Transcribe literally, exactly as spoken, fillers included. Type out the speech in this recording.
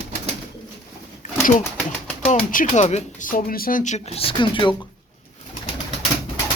Çok tamam, çık abi. Sabuni sen çık. Sıkıntı yok.